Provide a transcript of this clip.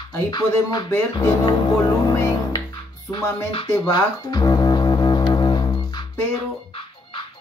Ahí podemos ver, tiene un volumen sumamente bajo, pero